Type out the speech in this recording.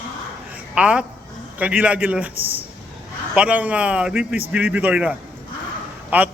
At kagilagilas. Parang Ripley's Believe It or Not. At